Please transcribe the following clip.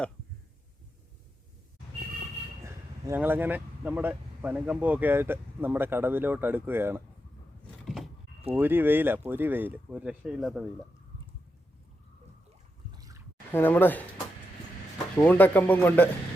ഞങ്ങളങ്ങനെ നമ്മുടെ പനങ്കമ്പമൊക്കെ ആയിട്ട് നമ്മുടെ കടവിലോട്ട് അടുക്കുകയാണ്. പൊരി വെയിലാണ്, പൊരി വെയിൽ, ഒരു രക്ഷയില്ലാത്ത വെയിലാണ്. നമ്മുടെ ചൂണ്ടക്കമ്പം കൊണ്ട്.